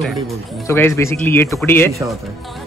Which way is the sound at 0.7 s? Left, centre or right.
Centre.